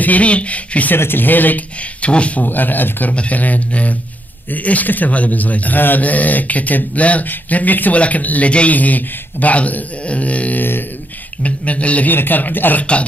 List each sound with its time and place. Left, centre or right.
0.0 s a man's voice: left
0.9 s a man's voice: left
2.0 s speech: left
2.4 s a man's voice: left
12.1 s a man's voice: left